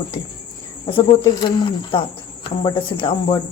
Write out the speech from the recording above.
होते असं बहुतेक जण म्हणतात. आंबट असेल तर आंबट.